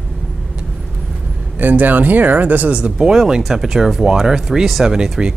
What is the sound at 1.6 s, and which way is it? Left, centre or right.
Speech, right.